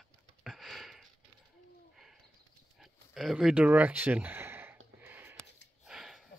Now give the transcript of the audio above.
Every direction.